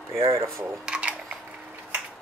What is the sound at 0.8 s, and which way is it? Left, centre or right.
Camera, centre.